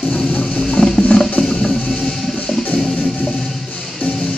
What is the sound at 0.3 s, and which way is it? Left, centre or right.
Music, left.